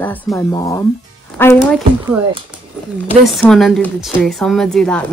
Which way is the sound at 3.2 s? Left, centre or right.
Centre.